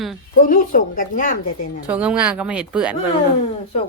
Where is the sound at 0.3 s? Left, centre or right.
Left.